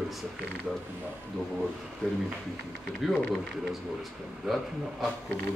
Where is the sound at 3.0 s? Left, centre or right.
Centre.